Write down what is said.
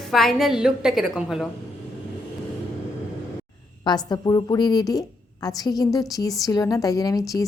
Final লুকটা কীরকম হলো। পাস্তা পুরোপুরি রেডি। আজকে কিন্তু চিজ ছিল না, তাই জন্য আমি চিজ